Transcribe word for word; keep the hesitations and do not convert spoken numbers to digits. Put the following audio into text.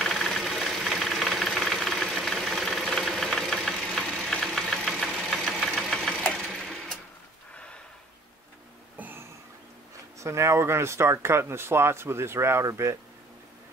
So now we're going to start cutting the slots with this router bit.